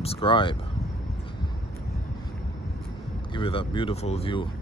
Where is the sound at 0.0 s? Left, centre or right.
Centre.